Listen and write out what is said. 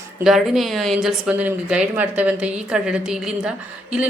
Guardian angels ಬಂದು ನಿಮಗೆ guide ಮಾಡ್ತವೆ ಅಂತ ಈ ಕಾರ್ಡ್ ಹೇಳುತ್ತೆ. ಇಲ್ಲಿಂದ ಇಲ್ಲಿ.